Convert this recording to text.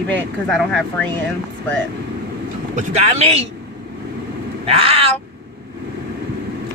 Event because I don't have friends, but you got me. Ow.